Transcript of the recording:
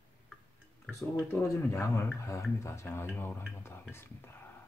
서버에 떨어지는 양을 봐야 합니다. 자, 마지막으로 한 번 더 하겠습니다.